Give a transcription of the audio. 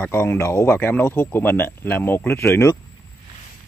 Bà con đổ vào cái ấm nấu thuốc của mình là 1,5 lít nước.